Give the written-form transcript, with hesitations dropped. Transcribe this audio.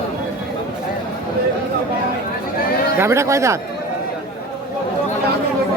গাভীটা কয় দাঁত?